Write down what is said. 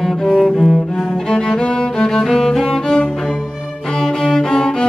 (no speech)